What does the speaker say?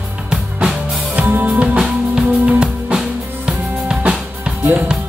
Yeah.